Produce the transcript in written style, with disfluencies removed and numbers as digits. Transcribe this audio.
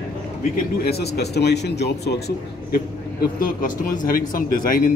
We can do SS customization jobs also. If the customer is having some design in